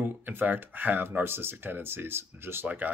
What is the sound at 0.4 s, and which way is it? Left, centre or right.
Speech, right.